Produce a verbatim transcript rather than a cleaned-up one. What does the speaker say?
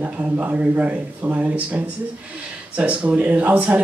That poem, but I rewrote it for my own experiences. So it's called In an Alternative.